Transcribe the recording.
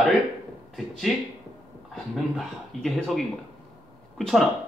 말을 듣지 않는다. 이게 해석인 거야. 그렇잖아.